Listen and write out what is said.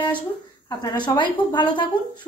আসবো। আপনারা সবাই খুব ভালো থাকুন।